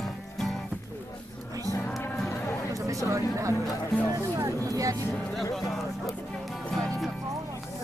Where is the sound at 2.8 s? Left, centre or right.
Right.